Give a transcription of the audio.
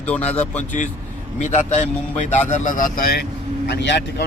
2025. मी जात आहे मुंबई दादरला जात आहे आणि या ठिकाणी.